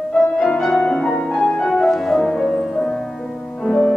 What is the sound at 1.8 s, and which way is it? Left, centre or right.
Music, centre.